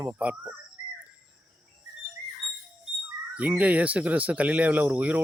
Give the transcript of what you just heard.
நம்ம பார்ப்போம். இங்கே இயேசு கிறிஸ்து கலிலேயாவில் ஒரு உயிரோடு.